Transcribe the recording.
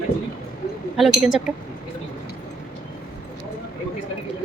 ভালো চিকেন চাপটা।